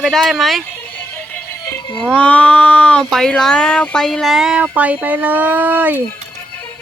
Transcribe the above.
ไปได้ไหม ว้าวไปแล้วไปแล้วไปไปเลย